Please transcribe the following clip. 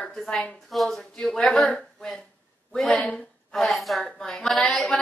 Design clothes or do whatever. When I start my When